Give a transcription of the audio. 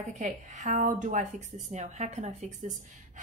Okay, how do I fix this now? How can I fix this?